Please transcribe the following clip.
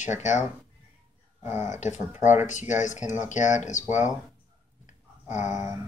Check out different products you guys can look at as well.